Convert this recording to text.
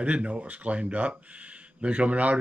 I didn't know it was cleaned up. Been coming out.